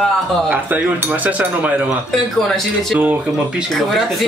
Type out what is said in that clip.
Asta e ultima, așa nu mai rămân. Încă una, și de ce? Nu, că mă piș, că mă piș.